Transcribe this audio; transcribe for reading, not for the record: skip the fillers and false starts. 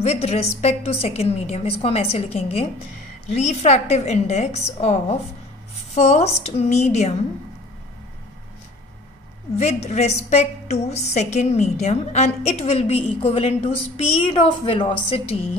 With respect to second medium. इसको हम ऐसे लिखेंगे, refractive index of first medium with respect to second medium, and it will be equivalent to speed of velocity.